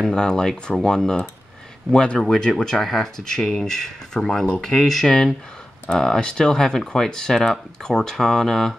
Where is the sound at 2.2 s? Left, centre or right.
Centre.